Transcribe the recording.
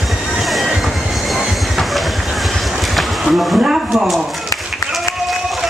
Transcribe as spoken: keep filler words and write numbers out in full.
No brawo!